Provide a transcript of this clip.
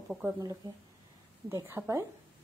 আপোনালোকে দেখা পায়।